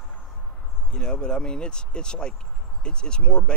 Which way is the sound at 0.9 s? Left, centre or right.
Centre.